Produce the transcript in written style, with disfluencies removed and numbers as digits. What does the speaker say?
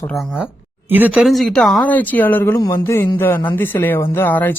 சொல்றாங்க. இது தெரிஞ்சுக்கிட்டு ஆராய்ச்சியாளர்களும் வந்து இந்த நந்தி சிலையை வந்து ஆராய்ச்சி